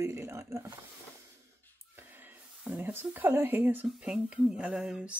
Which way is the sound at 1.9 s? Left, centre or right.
Right.